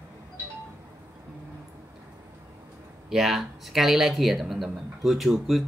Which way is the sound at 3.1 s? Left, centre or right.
Centre.